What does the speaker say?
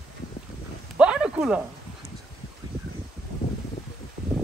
Binocular.